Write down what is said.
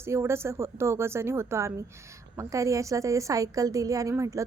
एवढंच दोघंजणी होतो आम्ही. मग काय रियांशला त्याची सायकल दिली आणि म्हटलं.